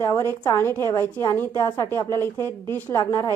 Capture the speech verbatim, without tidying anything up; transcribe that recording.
त्यावर एक चाळणी ठेवायची आणि त्यासाठी आपल्याला इथे डिश लागणार आहे.